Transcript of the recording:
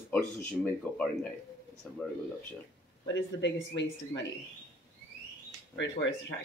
Also, Xochimilco Park Night. It's a very good option. What is the biggest waste of money for a tourist attraction?